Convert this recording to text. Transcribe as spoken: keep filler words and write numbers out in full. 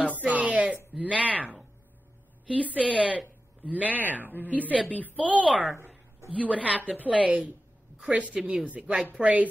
Said now. He said now. Mm-hmm. He said before you would have to play Christian music, like praise.